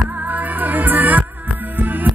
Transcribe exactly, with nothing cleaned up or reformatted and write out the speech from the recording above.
ายใจ